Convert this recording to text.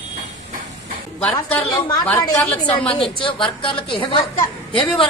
వర్కర్లకు సంబంధించి వర్కర్లకి హెవీ.